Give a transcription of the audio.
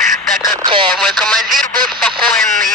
Так как мой командир был спокоен.